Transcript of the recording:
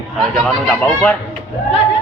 હવે જવાનું ધાબા ઉપર.